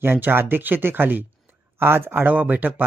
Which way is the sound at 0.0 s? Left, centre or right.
Right.